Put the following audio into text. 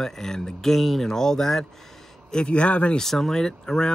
and the gain and all that, if you have any sunlight around,